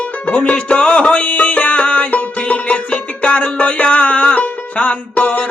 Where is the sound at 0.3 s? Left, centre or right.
Left.